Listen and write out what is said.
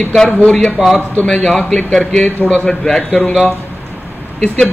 Curve हो रही है पाथ, तो मैं यहाँ क्लिक करके थोड़ा सा ड्रैग करूंगा। इसके।